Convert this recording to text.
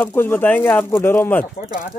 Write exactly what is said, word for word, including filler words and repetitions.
सब कुछ बताएंगे आपको, डरो मत।